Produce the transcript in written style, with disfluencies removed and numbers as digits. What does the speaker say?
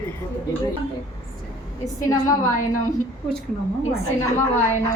ఇస్సినమ్మ వాయనం. పుచ్చుకున్నాము. ఇస్సినమ్మ వాయనం.